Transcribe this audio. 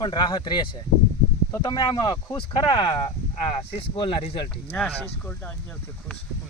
પણ રાહત રહે છે. તો તમે આમ ખુશ ખરા આ સિસગોલના રિઝલ્ટથી? ના, સિસ્કોલના રિઝલ્ટથી ખુશ.